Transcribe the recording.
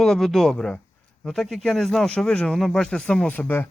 Було би добре. Ну так як я не знав, що вижив, воно, бачите, само себе.